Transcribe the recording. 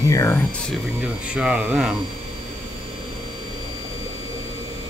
Here, let's see if we can get a shot of them.